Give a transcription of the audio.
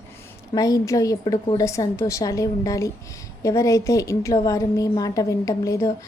మా ఇంట్లో ఎప్పుడు కూడా సంతోషాలే ఉండాలి. ఎవరైతే ఇంట్లో వారు మీ మాట వినటం లేదో.